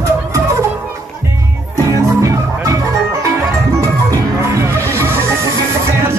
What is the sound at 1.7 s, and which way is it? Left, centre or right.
Music, right.